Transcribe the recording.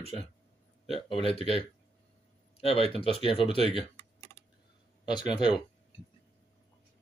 Så. Ja, var väl helt okej. Jag vet inte vad ska jag ge för betyg. Vad ska den få?